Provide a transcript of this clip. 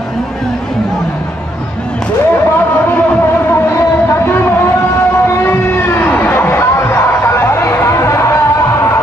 एक बार सभी लोग।